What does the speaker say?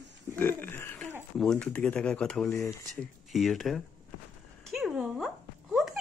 মন্টুর দিকে তাকায় কথা বলে যাচ্ছে। কি এটা? কি বাবা? কোথায়?